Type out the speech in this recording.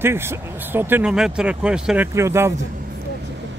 Tih 100 metara koje ste rekli odavde.